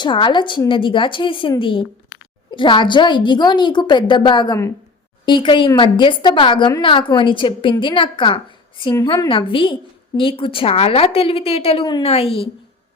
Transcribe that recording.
చాలా చిన్నదిగా చేసింది. రాజా, ఇదిగో నీకు పెద్ద భాగం, ఇక ఈ మధ్యస్థ భాగం నాకు అని చెప్పింది నక్క. సింహం నవ్వి, నీకు చాలా తెలివితేటలు ఉన్నాయి.